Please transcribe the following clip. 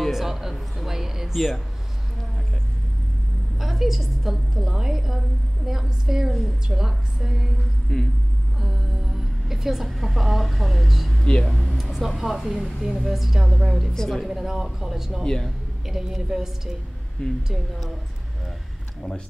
Of the way it is. Yeah. Okay. I think it's just the light and the atmosphere, and it's relaxing. It feels like a proper art college. Yeah. It's not part of the university down the road. It feels like I'm in an art college, not in a university doing art. When I